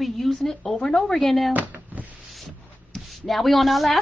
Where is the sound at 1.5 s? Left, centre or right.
Right.